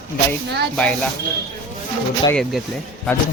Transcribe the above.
गाई बायला कुर्ता घेतले. अजून.